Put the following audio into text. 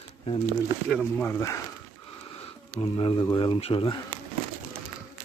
Emdirdiklerim vardı. Onları da koyalım şöyle.